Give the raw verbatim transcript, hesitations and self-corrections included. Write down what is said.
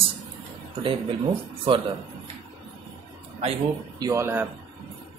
Today we will move further. I hope you all have.